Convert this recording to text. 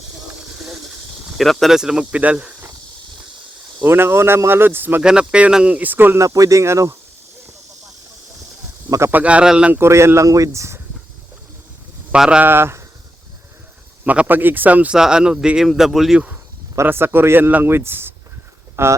Hirap na daw sila magpedal. Unang-una, mga lods, maghanap kayo ng school na pwedeng ano, makapag-aral ng Korean language para makapag-exam sa ano, DMW para sa Korean language.